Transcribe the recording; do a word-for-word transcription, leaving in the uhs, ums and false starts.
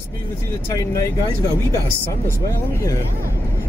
Moving through the town now, guys. We've got a wee bit of sun as well, haven't you? Yeah.